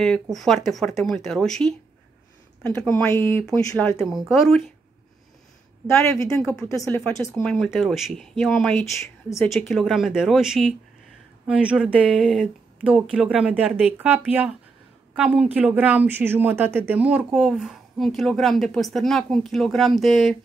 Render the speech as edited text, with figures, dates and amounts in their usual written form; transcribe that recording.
Cu foarte, foarte multe roșii, pentru că mai pun și la alte mâncăruri, dar evident că puteți să le faceți cu mai multe roșii. Eu am aici 10 kg de roșii, în jur de 2 kg de ardei capia, cam 1 kg și jumătate de morcov, 1 kg de păstârnac, 1 kg de